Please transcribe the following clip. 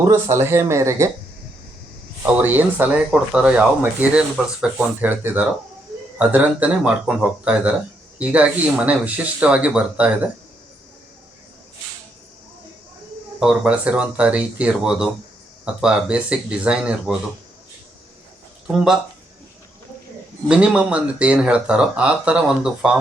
ಅವರ ಸಲಹೆ ಮೇರೆಗೆ ಅವರು ಏನು ಸಲಹೆ ಕೊಡ್ತಾರೋ, ಯಾವ ಮೆಟೀರಿಯಲ್ ಬಳಸಬೇಕು ಅಂತ ಹೇಳ್ತಿದ್ದಾರೋ ಅದರಂತೆಯೇ ಮಾಡ್ಕೊಂಡು ಹೋಗ್ತಾ ಇದ್ದಾರೆ. ಹೀಗಾಗಿ ಈ ಮನೆ ವಿಶಿಷ್ಟವಾಗಿ ಬರ್ತಾ ಇದೆ. ಅವರು ಬಳಸಿರುವಂಥ ರೀತಿ ಇರ್ಬೋದು ಅಥವಾ ಬೇಸಿಕ್ ಡಿಸೈನ್ ಇರ್ಬೋದು, ತುಂಬ ಮಿನಿಮಮ್ ಅಂತ ಏನು ಹೇಳ್ತಾರೋ ಆ ಥರ ಒಂದು ಫಾರ್ಮ್.